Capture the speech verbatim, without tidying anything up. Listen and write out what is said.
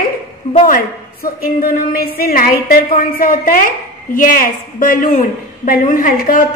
ball. So इन दोनों में से लाइटर कौन सा होता है? Yes, balloon. Balloon हल्का होता।